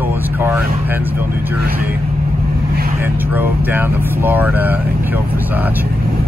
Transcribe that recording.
Stole his car in Pennsville, New Jersey, and drove down to Florida and killed Versace.